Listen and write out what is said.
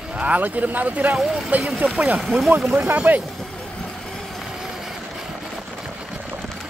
ឥឡូវជាដំណើរទៅទៀតហើយអូដីយើងជុំពេញមួយមួយកុំរួចខ្លាំងពេក។